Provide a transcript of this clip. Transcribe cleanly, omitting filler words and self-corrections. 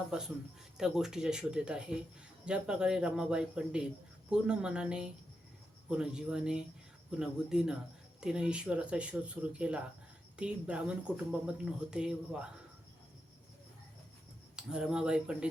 पासून त्या गोष्टीच्या शोधेत आहे. ज्या प्रकारे रमाबाई पंडित पूर्ण मनाने, पूर्ण जीवाने, पूर्ण बुद्धीनं तिनं ईश्वराचा शोध सुरू केला. ती ब्राह्मण कुटुंबामधून होते. रमाबाई पंडित.